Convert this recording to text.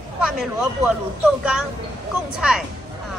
话梅萝卜、卤豆干、贡菜啊。